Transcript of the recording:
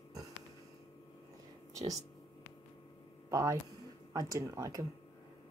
Just bye. I didn't like them.